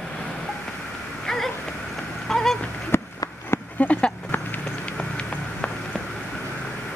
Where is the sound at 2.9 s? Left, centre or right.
Left.